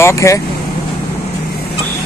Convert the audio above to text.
Lock है।